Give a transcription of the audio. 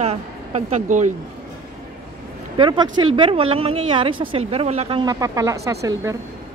Pagka gold. Pero pag silver, walang mangyayari sa silver. Wala kang mapapala sa silver.